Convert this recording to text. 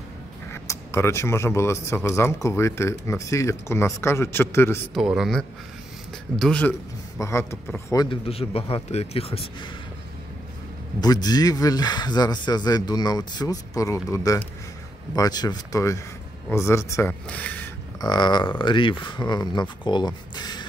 Коротше, можна було з цього замку вийти на всі, як у нас кажуть, чотири сторони. Дуже багато проходів, дуже багато якихось будівель. Зараз я зайду на оцю споруду, де бачив той озерце, рів навколо.